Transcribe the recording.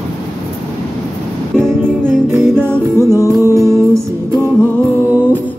記得苦惱，時光好。